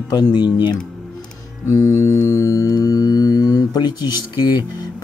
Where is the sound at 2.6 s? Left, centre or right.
Left.